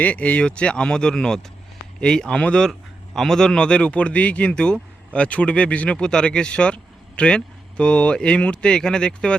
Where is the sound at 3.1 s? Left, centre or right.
Centre.